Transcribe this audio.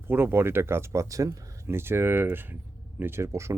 পুরো বডিটা কাজ পাচ্ছেন, নিচের পোর্শন।